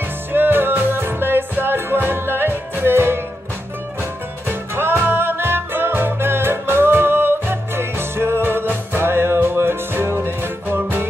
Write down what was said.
The place I'd quite like to be. Honeymoon in Mogadishu, the fireworks shooting for me.